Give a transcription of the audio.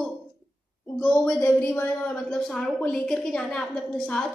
Go with everyone और मतलब सारों को लेकर के जाना है आपने अपने साथ।